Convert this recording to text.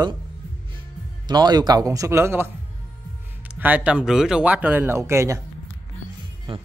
Nó yêu cầu công suất lớn các bác, 250 W trở lên là ok nha.